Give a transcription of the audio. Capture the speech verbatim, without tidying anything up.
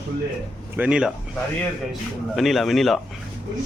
சொல்லு. வெண்ணிலா. நிறைய இருக்கு ஐஸ்கிரீம்ல. Vanilla, vanilla.